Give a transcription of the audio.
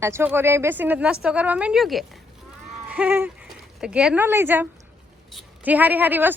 આ છોકરી અહીં બેસીને જ નાસ્તો કરવા માંડ્યું કે તો ઘેર ન લઈ જાવ? જે હારી હારી વસ્તુ.